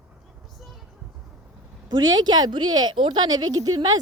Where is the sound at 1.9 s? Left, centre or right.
Right.